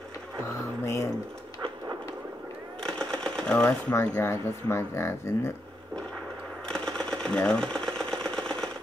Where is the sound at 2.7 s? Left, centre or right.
Centre.